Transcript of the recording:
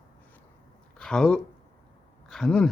가는.